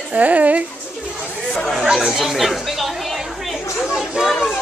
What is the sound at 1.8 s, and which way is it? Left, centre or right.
Speech, centre.